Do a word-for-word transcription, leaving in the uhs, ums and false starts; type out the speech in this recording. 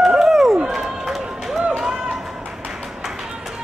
Woo!